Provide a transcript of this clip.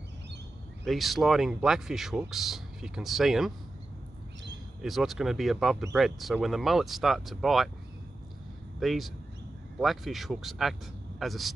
These sliding blackfish hooks, if you can see them, is what's going to be above the bread. So when the mullets start to bite, these blackfish hooks act as a